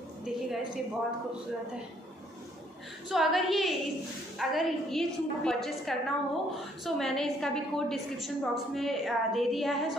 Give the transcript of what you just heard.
देखिए गाइस, ये बहुत खूबसूरत है। सो अगर ये सूट परचेस करना हो सो मैंने इसका भी code description box में दे दिया है।